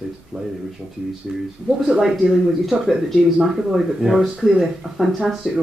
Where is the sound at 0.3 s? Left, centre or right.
Centre.